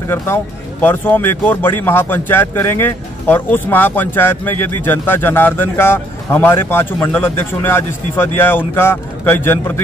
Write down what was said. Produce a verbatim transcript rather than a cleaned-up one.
करता हूं। परसों हम एक और बड़ी महापंचायत करेंगे और उस महापंचायत में यदि जनता जनार्दन का, हमारे पांचों मंडल अध्यक्षों ने आज इस्तीफा दिया है, उनका कई जनप्रतिनिधि।